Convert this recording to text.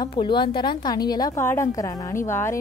පුළුවන් තරම් තනි වෙලා පාඩම් කරන්න. අනිවාර්යයෙන්.